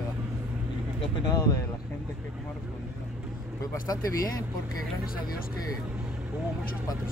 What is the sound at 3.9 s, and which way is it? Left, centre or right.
Speech, left.